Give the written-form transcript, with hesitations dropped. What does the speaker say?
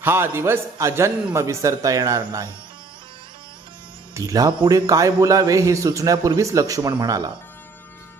हा दिवस आजन्म विसरता येणार नाही. तिला पुढे काय बोलावे हे सुचण्यापूर्वीच लक्ष्मण म्हणाला.